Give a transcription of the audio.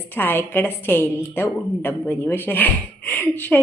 ചായക്കട സ്റ്റൈലിലത്തെ ഉണ്ടംപൊരി. പക്ഷേ.